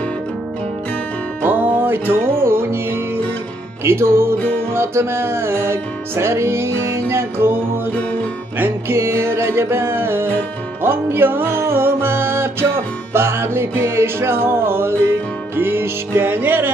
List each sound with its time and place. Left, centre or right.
1.4 s music: right